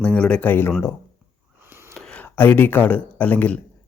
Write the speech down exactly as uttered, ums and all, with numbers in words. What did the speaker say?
നിങ്ങളുടെ കയ്യിലുണ്ടോ? I D card അല്ലെങ്കിൽ.